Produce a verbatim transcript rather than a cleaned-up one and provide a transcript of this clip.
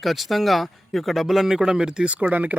ఖచ్చితంగా ఈ యొక్క డబ్బులన్నీ కూడా మీరు తీసుకోవడానికి.